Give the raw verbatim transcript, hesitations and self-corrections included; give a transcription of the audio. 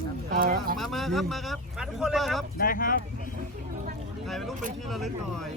มามาครับมาครับ มาทุกคนเลยครับ ได้ครับ ถ่ายรูปเป็นที่ระลึกหน่อย